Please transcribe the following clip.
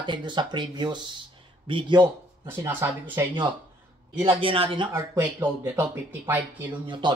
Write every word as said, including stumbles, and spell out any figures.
Natin doon sa previous video na sinasabi ko sa inyo. Ilagyan natin ng earthquake load. Ito, fifty-five kilonewton.